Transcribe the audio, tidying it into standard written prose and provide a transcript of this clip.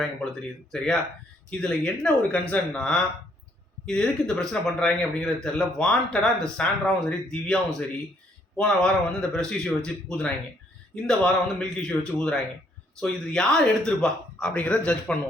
போல தெரியுது. சரியா? இதில் என்ன ஒரு கன்சர்ன்னா, இது எதுக்கு இந்த பிரச்சனை பண்ணுறாங்க அப்படிங்கிறது தெரியல. வாண்டடாக இந்த சாண்ட்ராவும் சரி திவ்யாவும் சரி போன வாரம் வந்து இந்த பிரஸ்ட் இஷ்யூ வச்சு ஊதுனாங்க, இந்த வாரம் வந்து மில்க் இஷ்யூ வச்சு ஊதுறாங்க. ஸோ இது யார் எடுத்திருப்பா அப்படிங்கிறத ஜட்ஜ் பண்ணுவோம்.